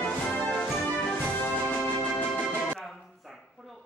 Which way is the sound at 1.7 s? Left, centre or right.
Left.